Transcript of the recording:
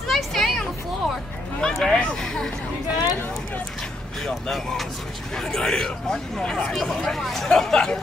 It's like standing on the floor. Okay. You good? We all know. I got you.